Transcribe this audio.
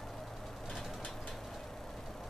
(no speech)